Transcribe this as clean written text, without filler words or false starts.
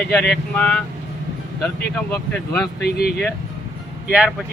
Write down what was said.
2001માં ધરતીકંપ વખતે ધ્વંસ થઈ ગઈ છે. ત્યાર પછી.